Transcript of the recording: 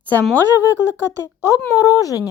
Це може викликати обмороження.